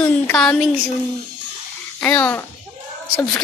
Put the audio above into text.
Soon, coming soon. Ano, subscribe.